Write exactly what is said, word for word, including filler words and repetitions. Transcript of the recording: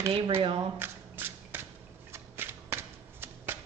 Gabriel.